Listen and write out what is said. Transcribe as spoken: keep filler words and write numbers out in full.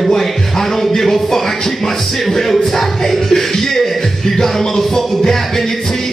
White. I don't give a fuck, I keep my shit real tight. Yeah, you got a motherfucking gap in your teeth.